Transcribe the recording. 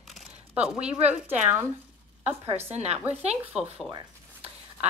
But we wrote down a person that we're thankful for.